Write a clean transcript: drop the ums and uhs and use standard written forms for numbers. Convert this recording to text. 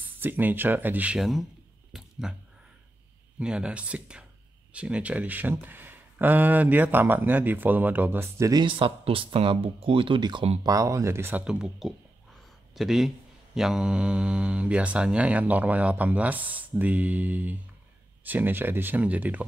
Signature Edition. Nah, ini ada Signature Edition. Dia tamatnya di volume 12. Jadi satu setengah buku itu dikompil jadi satu buku. Jadi yang biasanya ya normalnya 18 di Signature Edition menjadi 12.